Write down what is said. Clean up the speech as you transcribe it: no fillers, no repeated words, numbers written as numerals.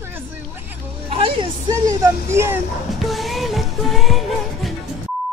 Ay, en serio también. Duele, duele.